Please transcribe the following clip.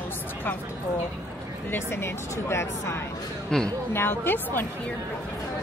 Most comfortable listening to that side. Now this one here.